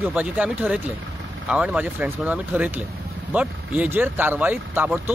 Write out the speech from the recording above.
घेवपाची ते आमी ठरयतले, हांव आनी म्हाजे फ्रेंड्स म्हणून आमी ठरयतले, बट हेजेर कारवाई ताबडतोब.